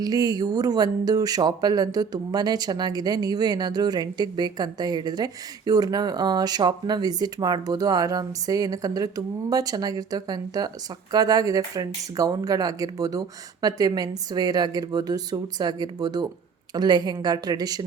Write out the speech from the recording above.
ಇಲ್ಲಿ ಇವರು ಒಂದು ಶಾಪಲ್ಲಂತೂ ತುಂಬಾ ಚೆನ್ನಾಗಿದೆ. ನೀವು ಏನಾದರೂ ರೆಂಟಿಗೆ ಬೇಕಂತ ಹೇಳಿದರೆ ಇವ್ರನ್ನ ಶಾಪ್ನ ವಿಸಿಟ್ ಮಾಡ್ಬೋದು ಆರಾಮ್ಸೆ. ಏನಕ್ಕಂದರೆ ತುಂಬ ಚೆನ್ನಾಗಿರ್ತಕ್ಕಂಥ ಸಕ್ಕದಾಗಿದೆ ಫ್ರೆಂಡ್ಸ್. ಗೌನ್ಗಳಾಗಿರ್ಬೋದು, ಮತ್ತು ಮೆನ್ಸ್ ವೇರ್ ಆಗಿರ್ಬೋದು, ಸೂಟ್ಸ್ ಆಗಿರ್ಬೋದು, ಲೆಹೆಂಗಾ ಟ್ರೆಡಿಷನಲ್.